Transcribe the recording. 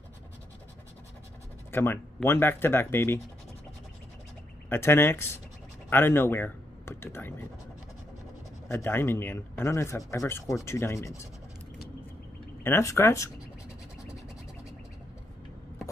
Come on. One back-to-back, baby. A 10x out of nowhere. Put the diamond. A diamond, man. I don't know if I've ever scored two diamonds. And I've scratched.